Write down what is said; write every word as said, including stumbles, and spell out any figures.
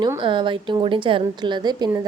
വൈറ്റും കൂടിയും ചേർന്നിട്ടുള്ളത്. പിന്നെ.